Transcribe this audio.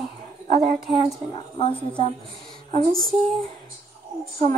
other accounts, but not most of them. Let me see.